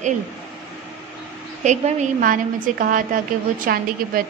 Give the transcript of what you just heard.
ill. एक बार मेरी माँ ने मुझसे कहा था कि वो चांदी के बर्तन।